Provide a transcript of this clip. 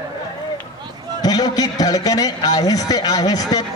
दिलों की धड़कनें आहिस्ते आहिस्ते।